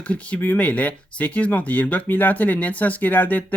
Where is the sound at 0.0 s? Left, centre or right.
Centre.